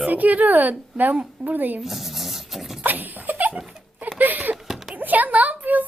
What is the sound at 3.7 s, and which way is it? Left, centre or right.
Dog, centre.